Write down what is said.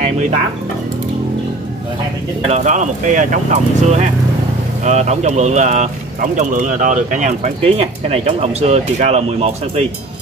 28 rồi 29. Đó là một cái trống đồng xưa ha. Tổng trọng lượng là đo được cả nhà mình khoảng ký nha. Cái này trống đồng xưa, chiều cao là 11 cm.